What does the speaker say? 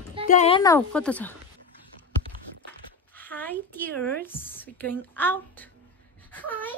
त्यहाँ हेर्न हौ, कता छ। Hi dears, we're going out. Hi.